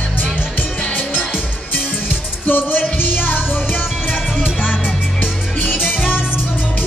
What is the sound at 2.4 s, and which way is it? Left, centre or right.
Music, left.